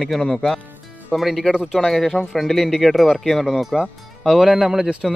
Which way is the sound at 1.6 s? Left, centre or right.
Centre.